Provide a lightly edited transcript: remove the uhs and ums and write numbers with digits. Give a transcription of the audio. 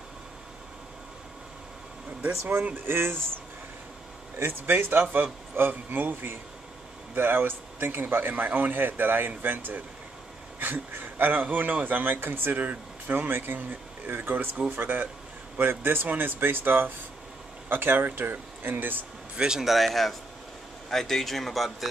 This one is, it's based off of a movie that I was thinking about in my own head that I invented. Who knows, I might consider filmmaking, go to school for that. But if this one is based off a character in this vision that I have, I daydream about this.